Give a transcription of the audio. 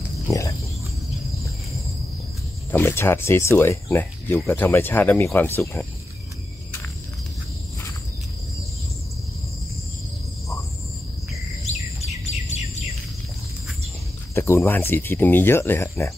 นี่แหละ ธรรมชาติสวยๆนะอยู่กับธรรมชาติแล้วมีความสุขฮะ ตระกูลว่านสีทิศมีเยอะเลยฮะนะ